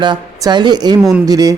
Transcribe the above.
চাইলে এই মন্দিরে।